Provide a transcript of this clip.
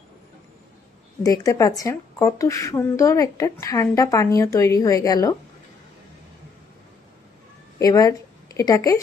দেখতে পাচ্ছেন কত সুন্দর একটা ঠান্ডা পানীয় তৈরি হয়ে গেল। এবার এটাকে